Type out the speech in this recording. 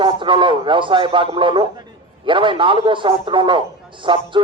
సంవత్సరంలో వ్యవసాయ భాగంలోను, 24వ సంవత్సరంలో సబ్.